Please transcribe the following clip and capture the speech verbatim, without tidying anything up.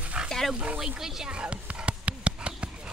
That a boy, good job.